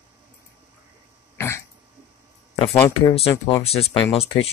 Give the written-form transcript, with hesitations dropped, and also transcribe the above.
The following papers and published by most pages.